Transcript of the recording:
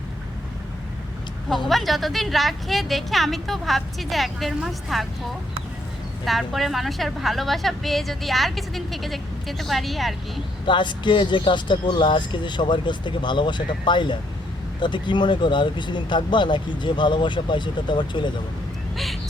ভগবান যতদিন রাখে দেখে, আমি তো ভাবছি যে 1-1.5 মাস থাকবো, তারপরে মানুষের ভালোবাসা পেয়ে যদি আর কিছুদিন থেকে যেতে পারি আর কি। তো আজকে যে কাজটা করলা, আজকে যে সবার কাছ থেকে ভালোবাসাটা পাইলা, তাতে কি মনে করো আরো কিছুদিন থাকবা নাকি যে ভালোবাসা পাইছো তাতে আবার চলে যাবো?